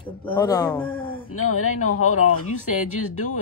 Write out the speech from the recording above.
Hold on. No, it ain't no hold on. You said just do